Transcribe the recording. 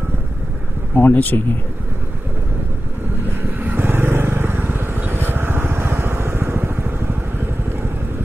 होने चाहिए।